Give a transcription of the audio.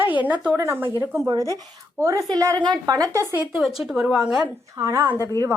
எண்ணத்தோடு நம்ம இருக்கும் பொழுது ஒரு சிலருங்க பணத்தை சேர்த்து வச்சுட்டு வருவாங்க. ஆனால் அந்த வீடு.